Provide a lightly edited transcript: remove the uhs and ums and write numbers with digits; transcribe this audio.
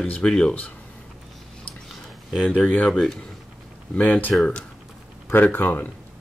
These videos. And there you have it, Mantaur, Predacon.